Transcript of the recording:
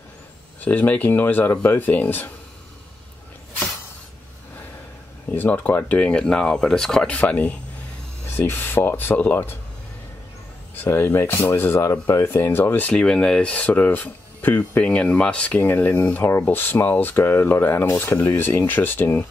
So he's making noise out of both ends. He's not quite doing it now, but it's quite funny. He farts a lot. So he makes noises out of both ends. Obviously, when they're sort of pooping and musking and then horrible smells go, a lot of animals can lose interest in